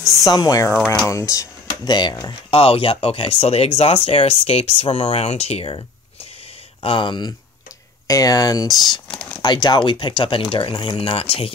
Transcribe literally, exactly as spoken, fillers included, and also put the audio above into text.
Somewhere around there. Oh, yep, okay. So the exhaust air escapes from around here. Um, and I doubt we picked up any dirt, and I am not taking